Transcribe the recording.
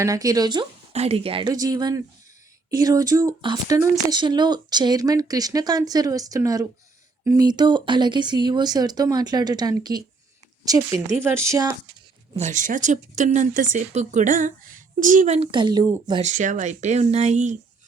నాకు ఈరోజు? అడిగాడు జీవన్. ఈరోజు ఆఫ్టర్నూన్ సెషన్లో చైర్మన్ కృష్ణకాంత్ సార్ వస్తున్నారు మీతో అలాగే CEO సార్తో మాట్లాడటానికి చెప్పింది వర్ష. వర్ష చెప్తున్నంతసేపు కూడా జీవన్ కళ్ళు వర్ష వైపే ఉన్నాయి.